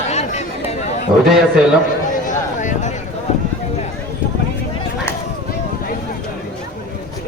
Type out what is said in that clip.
Vijayasalem.